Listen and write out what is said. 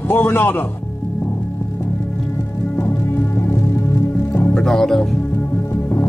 Or Ronaldo? Ronaldo.